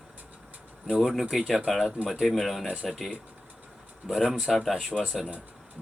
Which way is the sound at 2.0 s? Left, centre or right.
Right.